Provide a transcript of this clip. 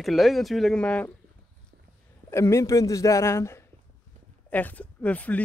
Leuk natuurlijk, maar een minpunt is daaraan. Echt, we verliezen.